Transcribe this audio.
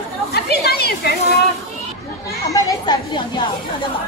还别当你事啊！买点三十两斤，两点。